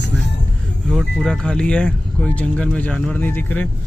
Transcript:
Road पूरा खाली है, कोई जंगल में जानवर नहीं दिख रहे।